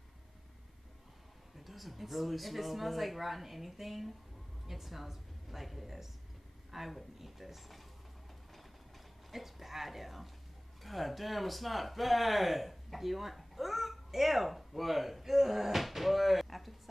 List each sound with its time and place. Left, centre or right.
1.6 s a woman's voice: centre
9.3 s speech: centre